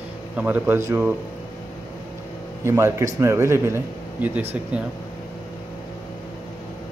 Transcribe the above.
हमारे पास जो ये मार्केट्स में अवेलेबल हैं, ये देख सकते हैं आप।